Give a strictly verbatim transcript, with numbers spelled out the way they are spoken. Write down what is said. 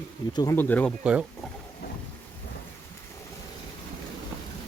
이쪽 한번 내려가 볼까요?